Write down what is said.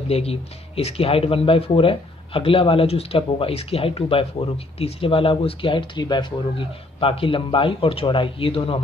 बदलेगी। इसकी हाइट 1/4 है, अगला वाला जो स्टेप होगा इसकी हाइट 2/4 होगी, तीसरे वाला होगा इसकी हाइट 3/4 होगी। बाकी लंबाई और चौड़ाई ये दोनों।